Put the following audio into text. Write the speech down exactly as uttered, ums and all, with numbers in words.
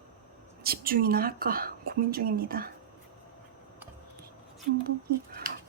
집중이나 할까 고민 중입니다. 행복이.